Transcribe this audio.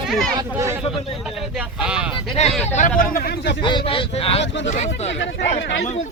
बरं, बोलू नका. आवाज बंद कर.